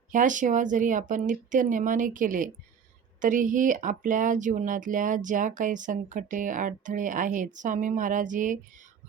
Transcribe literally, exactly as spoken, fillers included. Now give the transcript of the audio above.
ह्या सेवा जरी आपण नित्य नियमाने केले तरीही आपल्या जीवनातल्या ज्या काही संकटे, अडथळे आहेत, स्वामी महाराज हे.